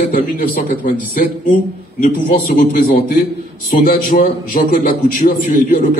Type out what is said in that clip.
À 1997, où, ne pouvant se représenter, son adjoint Jean-Claude Lacouture fut élu à l'occasion.